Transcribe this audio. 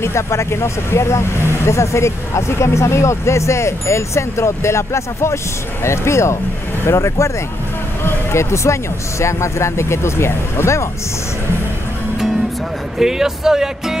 Para que no se pierdan de esa serie. Así que mis amigos, desde el centro de la Plaza Foch, me despido. Pero recuerden que tus sueños sean más grandes que tus miedos. Nos vemos. Y yo soy aquí.